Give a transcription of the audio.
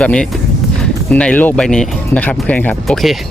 แบบนี้ ในโลกใบนี้นะครับเพื่อนครับ โอเค